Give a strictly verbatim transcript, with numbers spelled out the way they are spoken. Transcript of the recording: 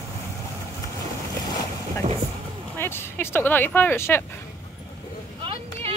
Thanks. Mate, you stuck without your pirate ship.